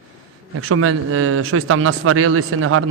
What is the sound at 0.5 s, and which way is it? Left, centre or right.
Speech, right.